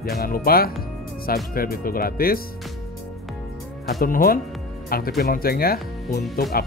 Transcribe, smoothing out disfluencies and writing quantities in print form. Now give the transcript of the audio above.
Jangan lupa subscribe itu gratis. Hatur nuhun, aktifin loncengnya untuk.